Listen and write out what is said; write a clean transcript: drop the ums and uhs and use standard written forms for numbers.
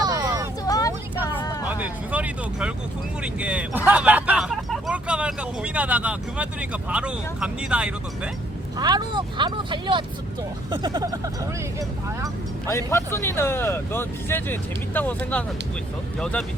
좋아하니까. 아, 근데 주설이도 결국 속물인 게 올까 말까 올까 말까 고민하다가 그 말 들으니까 바로 갑니다 이러던데? 바로 바로 달려왔었죠. 우리 이게 다야? 아니 파순이는 넌 BJ 중에 재밌다고 생각하는 사람 누구 있어? 여자 BJ.